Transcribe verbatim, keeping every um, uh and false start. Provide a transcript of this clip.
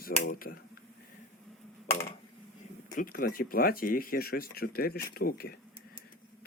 Золота. О. Тут на тій платі їх є щось чотири штуки.